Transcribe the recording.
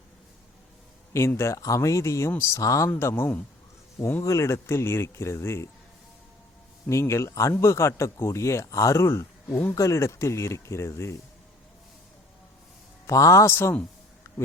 இந்த அமைதியும் சாந்தமும் உங்களிடத்தில் இருக்கிறது. நீங்கள் அன்பு காட்டக்கூடிய அருள் உங்களிடத்தில் இருக்கிறது. பாசம்.